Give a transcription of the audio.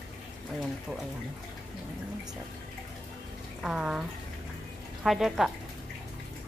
Ayan po, ayan. Ayan. Harder ka.